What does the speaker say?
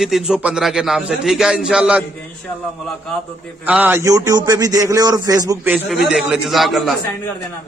315 के नाम से, ठीक है। इंशाल्लाह। इंशाल्लाह मुलाकात होती है। हाँ, यूट्यूब पे भी देख ले और फेसबुक पेज पे भी देख ले। जज़ाकल्लाह। सेंड कर देना।